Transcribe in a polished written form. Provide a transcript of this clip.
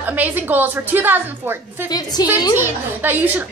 Amazing goals for 2015 that you should